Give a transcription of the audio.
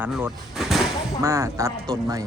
ารรถมาตัดต้นไม้